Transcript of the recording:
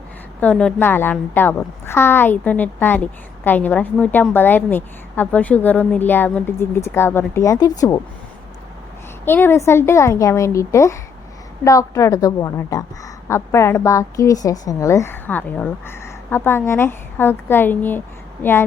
94 ആണ് കേട്ടോ. ഹായ് 94, കഴിഞ്ഞ പ്രാവശ്യം 150 ആയിരുന്നേ. അപ്പോൾ ഷുഗറൊന്നുമില്ല എന്നിട്ട് ജിങ്ക് ചിക്കാ പറഞ്ഞിട്ട് ഞാൻ തിരിച്ചു പോകും. ഇനി റിസൾട്ട് കാണിക്കാൻ വേണ്ടിയിട്ട് ഡോക്ടറെ അടുത്ത് പോകണം കേട്ടോ. അപ്പോഴാണ് ബാക്കി വിശേഷങ്ങൾ അറിയുള്ളൂ. അപ്പം അങ്ങനെ അതൊക്കെ കഴിഞ്ഞ് ഞാൻ.